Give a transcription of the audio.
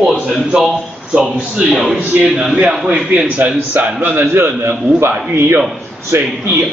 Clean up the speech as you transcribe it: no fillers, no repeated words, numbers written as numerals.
过程中，总是有一些能量会变成散乱的热能，无法运用，所以第。